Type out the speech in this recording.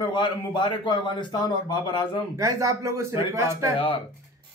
मुबारक हो अफगानिस्तान और बाबर आजम। गाइस आप लोगों से रिक्वेस्ट है यार।